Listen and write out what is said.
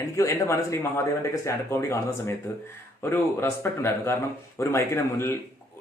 എനിക്ക് എന്റെ മനസ്സിൽ ഈ മഹാദേവന്റെ ഒക്കെ സ്റ്റാൻഡപ്പ് കോമഡി കാണുന്ന സമയത്ത് ഒരു റെസ്പെക്ട് ഉണ്ടായിരുന്നു. കാരണം ഒരു മൈക്കിന് മുന്നിൽ